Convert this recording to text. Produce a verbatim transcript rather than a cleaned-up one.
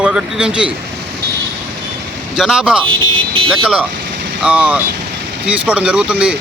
ఒకటి నుంచి జనాభా లెక్కల ఆ, తీసుకోవడం జరుగుతుంది.